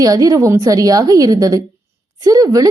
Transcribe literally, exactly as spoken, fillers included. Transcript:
அதிரவும் சரியாக இருந்தது. சிறு.